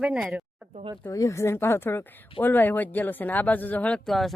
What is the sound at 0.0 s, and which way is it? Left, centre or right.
Speech, centre.